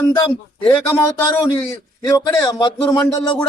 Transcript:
అందం ఏకమవుతారు. నీ ఒక్కడే మద్నూరు మండలంలో కూడా.